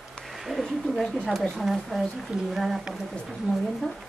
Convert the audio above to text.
Pero si tú ves que esa persona está desequilibrada porque te estás moviendo.